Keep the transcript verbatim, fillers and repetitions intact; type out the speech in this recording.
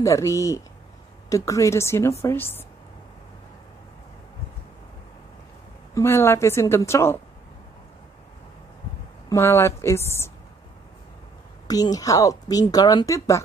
Dari the greatest universe. My life is in control. My life is being held, being guaranteed.